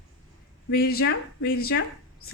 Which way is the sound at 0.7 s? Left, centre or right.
Left.